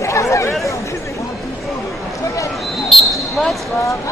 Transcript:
Let's love.